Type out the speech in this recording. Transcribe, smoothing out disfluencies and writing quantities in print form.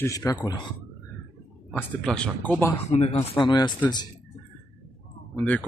Și pe acolo. Asta e plaja Coba, unde am stat noi astăzi. Unde e.